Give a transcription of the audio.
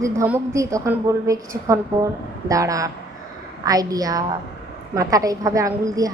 ধমক দিই তখন বলবে কিছুক্ষণ পর, দাঁড়া, আইডিয়া, মাথাটা এইভাবে আঙুল দিয়ে।